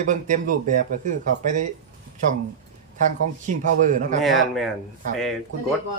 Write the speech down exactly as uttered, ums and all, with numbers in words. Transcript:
เบิ่งเต็มรูปแบบก็คือเข้าไปในช่องทางของ King Power เนาะครับ แม่นแม่น ครับ ไอ้ คุณ กด